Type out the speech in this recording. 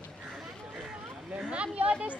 Ma'am, you're this.